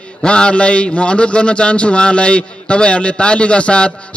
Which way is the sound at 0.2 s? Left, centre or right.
Centre.